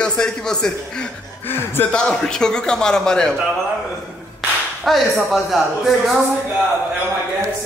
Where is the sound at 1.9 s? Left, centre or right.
Centre.